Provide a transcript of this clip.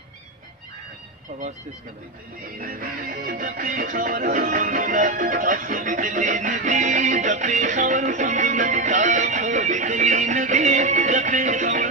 خب، آسته کده.